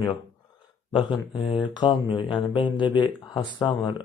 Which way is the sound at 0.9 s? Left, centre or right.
Left.